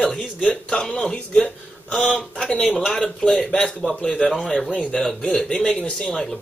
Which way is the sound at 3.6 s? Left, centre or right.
Centre.